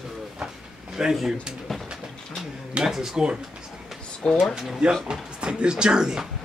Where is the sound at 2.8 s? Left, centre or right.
Centre.